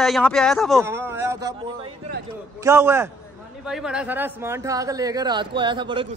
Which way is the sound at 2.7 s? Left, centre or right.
Centre.